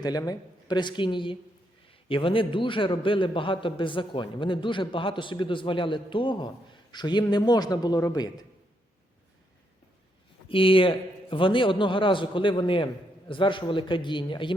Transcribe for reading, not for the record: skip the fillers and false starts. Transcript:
Жителями при скинії, і вони дуже робили багато беззаконня. Вони дуже багато собі дозволяли того, що їм не можна було робити. І вони одного разу, коли вони звершували кадіння, а їм